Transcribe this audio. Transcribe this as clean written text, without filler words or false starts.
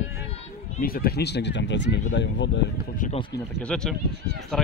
Miejsce techniczne, gdzie tam powiedzmy wydają wodę, przekąski na takie rzeczy. Starają